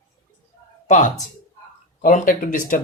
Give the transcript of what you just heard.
5। কলমটা একটু ডিস্টার্ব।